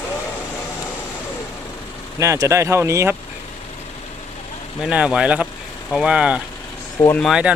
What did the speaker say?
น่าจะได้เท่านี้ครับ ไม่น่าไหวแล้วครับ เพราะว่าโคนไม้ด้าน